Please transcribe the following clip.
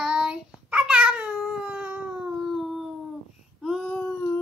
ตาดำ